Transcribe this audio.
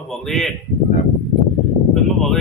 บอกเลข ครับ เพิ่นมาบอกเล